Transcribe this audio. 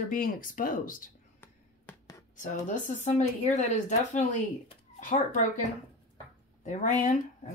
Are being exposed. So this is somebody here that is definitely heartbroken. They ran.